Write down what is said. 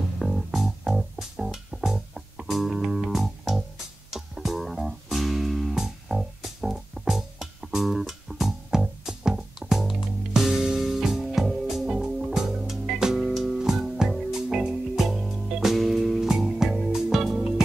(no speech)